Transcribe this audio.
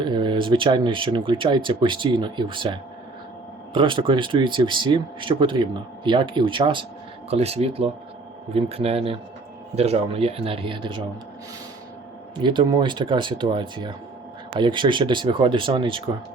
Звичайно, що не включається постійно і все. Просто користуються всім, що потрібно, як і в час, коли світло вімкнене державно, є енергія державна. І тому ось така ситуація. А якщо ще десь виходить сонечко,